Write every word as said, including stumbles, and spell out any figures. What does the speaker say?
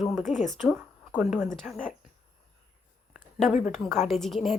ரூமுக்கு கெஸ்ட்டும் கொண்டு வந்துட்டாங்க. Double bedroom காட்டேஜுக்கு.